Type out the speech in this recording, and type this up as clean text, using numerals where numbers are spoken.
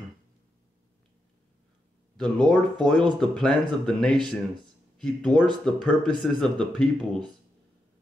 The Lord foils the plans of the nations. He thwarts the purposes of the peoples.